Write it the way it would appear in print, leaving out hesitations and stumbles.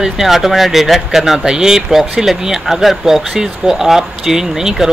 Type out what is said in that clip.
इसने automatic detect करना होता है। ये प्रॉक्सी लगी है, अगर प्रॉक्सीज को आप चेंज नहीं करो।